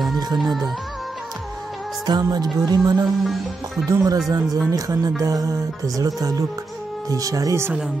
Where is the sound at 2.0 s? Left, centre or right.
Right.